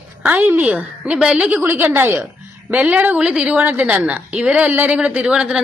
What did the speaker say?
ആയില്ലയോ? ഇനി ബെല്ലയ്ക്ക് കുളിക്കണ്ടായോ? ബെല്ലയുടെ കുളി തിരുവോണത്തിനന്നാ. ഇവരെ എല്ലാരും കൂടെ തിരുവോണത്തിന്.